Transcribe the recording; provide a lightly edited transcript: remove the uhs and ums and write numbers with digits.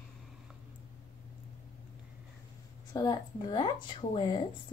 So that's that twist.